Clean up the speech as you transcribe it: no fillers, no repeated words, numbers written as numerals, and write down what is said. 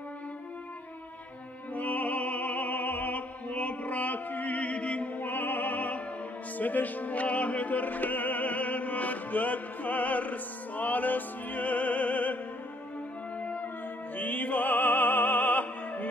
Ah, comprends-tu, dis-moi, cette joie éternelle de cœur sans les cieux? Viva!